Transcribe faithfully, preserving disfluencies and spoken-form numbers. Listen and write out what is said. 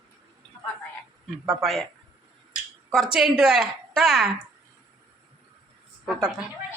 ഉം, പപ്പായ കുറച്ച് കഴിഞ്ഞിട്ട് വരാം കേട്ടാ. കൂട്ടപ്പ.